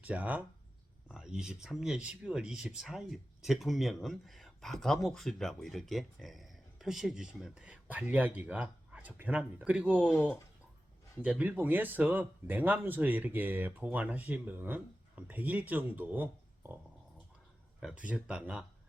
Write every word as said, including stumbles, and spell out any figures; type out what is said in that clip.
자, 이십삼 년 십이월 이십사일 제품명은 마가목술이라고 이렇게 표시해 주시면 관리하기가 아주 편합니다. 그리고 이제 밀봉해서 냉암소에 이렇게 보관하시면 한 백 일 정도 어, 두셨다가.